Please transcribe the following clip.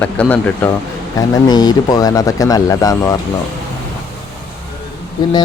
നടക്കുന്നുണ്ട് കേട്ടോ. കാരണം നീര് പോകാൻ അതൊക്കെ നല്ലതാന്ന് പറഞ്ഞു. പിന്നെ.